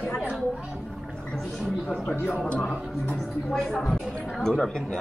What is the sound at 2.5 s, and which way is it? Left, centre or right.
Speech, centre.